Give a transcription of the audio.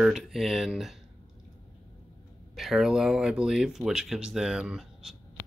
In parallel, I believe, which gives them